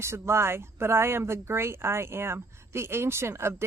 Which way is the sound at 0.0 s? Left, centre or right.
Right.